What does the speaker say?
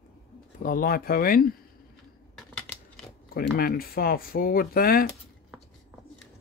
Put our LiPo in. Got it mounted far forward there.